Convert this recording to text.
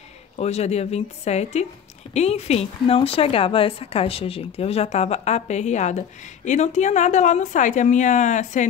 Hoje é dia 27. E, enfim, não chegava essa caixa, gente. Eu já tava aperreada. E não tinha nada lá no site. A minha